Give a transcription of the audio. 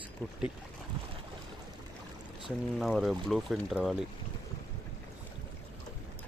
குட்டி சின்ன ஒரு ப்ளூஃபின் ட்ரவாலி.